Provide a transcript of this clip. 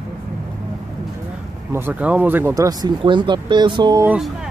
Nos acabamos de encontrar 50 pesos.